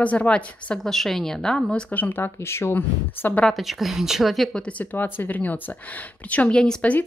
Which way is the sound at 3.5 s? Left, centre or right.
Centre.